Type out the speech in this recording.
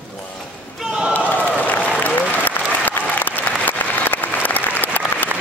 Wow.